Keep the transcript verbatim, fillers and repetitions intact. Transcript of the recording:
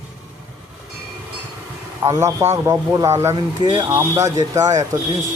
আল্লাহ পাক রাব্বুল আলামিনকে আমরা যেটা এতদিন।